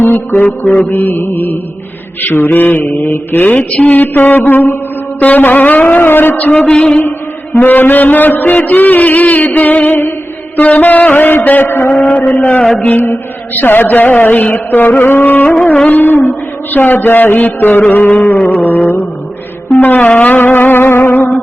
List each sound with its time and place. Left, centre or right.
0.0 s mantra: left
5.2 s music: left
6.6 s a sound: centre
7.6 s mantra: left
8.5 s music: left
10.6 s mantra: left
11.9 s music: centre; by 16.3 s left
16.7 s mantra: left
19.8 s music: left